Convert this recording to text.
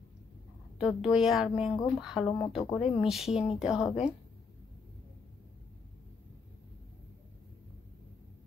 তো দই আর ম্যাঙ্গো ভালো মতো করে মিশিয়ে নিতে হবে।